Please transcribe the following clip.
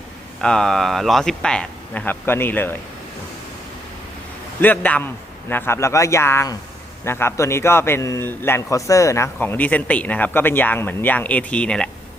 ล้อ 18 นะครับ ก็นี่เลย เลือกดำนะครับ แล้วก็ยางนะครับ ตัวนี้ก็เป็น Land Cruiser นะของ d c e n t นะครับ ก็เป็นยางเหมือนยาง AT เนี่ยแหละ